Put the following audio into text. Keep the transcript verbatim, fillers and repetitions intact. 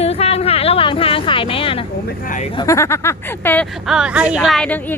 ซื้อข้างทางระหว่างทางขายไหมอ่ะนะ โอ้ไม่ขายครับ เป็นเอาเอาอีกลายหนึ่งอีก.